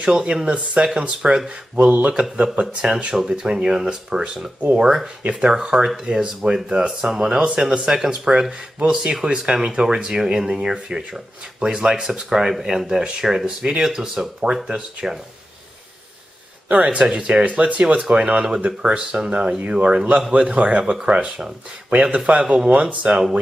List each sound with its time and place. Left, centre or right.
0.0 s speech: centre
5.2 s speech: right
5.5 s speech: centre
16.8 s speech: right
20.8 s speech: centre
21.9 s speech: right